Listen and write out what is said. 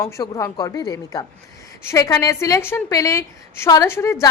অংশগ্রহণ করবে রেমিকা। সেখানে সিলেকশন পেলে সরাসরি।